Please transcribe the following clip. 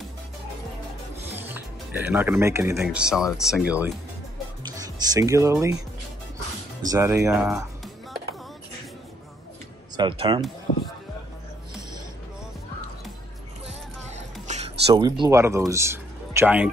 Yeah, you're not going to make anything, just sell it singularly. Singularly? Is that a term? So we blew out of those giant